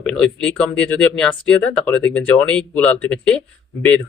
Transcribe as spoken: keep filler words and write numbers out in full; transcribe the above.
ওই ফ্লিকম দিয়ে যদি আপনি আশ্রিয়ে দেন, তাহলে দেখবেন যে অনেকগুলো আলটিমেটলি বের।